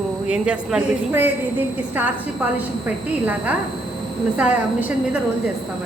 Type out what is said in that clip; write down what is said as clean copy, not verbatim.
ఏం చేస్తున్నారు వీటిని? స్ప్రే దీనికి స్టార్చ్ పాలిషింగ్ పెట్టి ఇలాగా మిషన్ మీద రోల్ చేస్తామండి.